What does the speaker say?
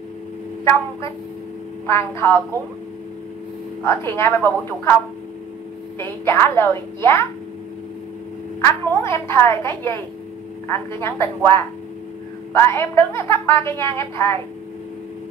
Trong cái bàn thờ cúng ở Thiền Am bên bờ vũ trụ không? Chị trả lời giá. Anh muốn em thề cái gì? Anh cứ nhắn tin qua. Và em đứng em thắp ba cây nhang em thề.